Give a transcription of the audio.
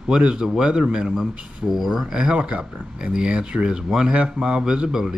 What is the weather minimums for a helicopter? And the answer is 1/2 mile visibility.